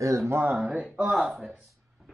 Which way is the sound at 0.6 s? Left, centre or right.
Right.